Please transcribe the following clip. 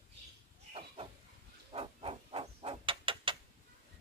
(no speech)